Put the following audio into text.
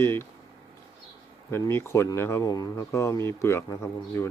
มันมีขนนะครับผมแล้วก็มีเปลือกนะครับผมอยู่